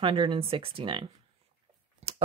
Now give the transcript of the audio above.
169.